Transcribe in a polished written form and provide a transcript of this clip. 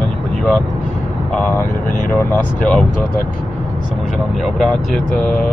Na ní podívat a kdyby někdo od nás chtěl auto, tak se může na mě obrátit.